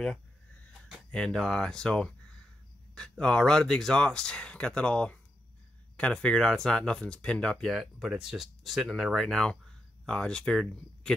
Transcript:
And routed the exhaust, got that all kind of figured out. It's not, nothing's pinned up yet, but it's just sitting in there right now. I just figured get